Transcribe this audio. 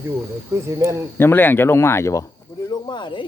อยู่เลยคือสิแม่น ยังมื้อแลงจะลงมาอยู่บ่ บ่ได้ลงมาเด้